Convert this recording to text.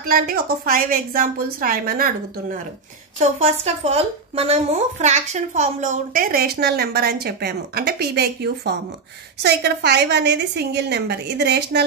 అట్లాంటి ఒక 5 ఎగ్జాంపుల్స్ రాయమని అడుగుతున్నారు. So first of all మనము ఫ్రాక్షన్ ఫామ్లో ఉంటే రేషనల్ నెంబర్ అని చెప్పాము, అంటే P by Q form. So ఇక్కడ 5 అనేది సింగిల్ నెంబర్, ఇది రేషనల్.